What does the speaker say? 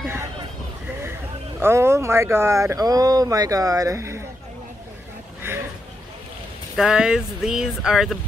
Oh my God, oh my God. Guys, these are the